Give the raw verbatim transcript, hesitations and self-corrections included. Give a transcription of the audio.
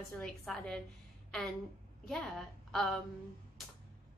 Was really excited, and yeah, um,